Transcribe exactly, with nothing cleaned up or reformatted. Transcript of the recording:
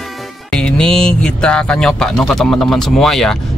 Ini kita akan nyoba no ke teman-teman semua ya.